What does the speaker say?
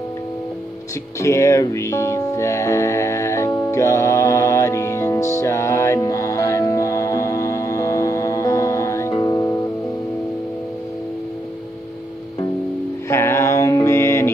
To carry that God inside my mind. How many